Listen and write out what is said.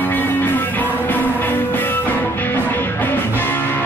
(no speech)